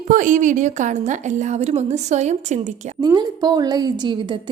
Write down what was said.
ഇപ്പോൾ ഈ വീഡിയോ കാണുന്ന എല്ലാവരും ഒന്ന് സ്വയം ചിന്തിക്കുക. നിങ്ങളിപ്പോൾ ഉള്ള ഈ ജീവിതത്തിൽ